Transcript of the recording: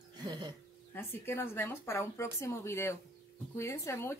Así que nos vemos para un próximo video. Cuídense mucho.